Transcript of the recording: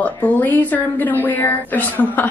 Blazer I'm gonna wear. There's a lot.